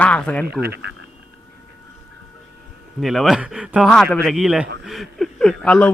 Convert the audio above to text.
ลากซะงั้นกู นี่แหละเว้ยสภาพจะเป็นอย่างนี้เลย อารมณ์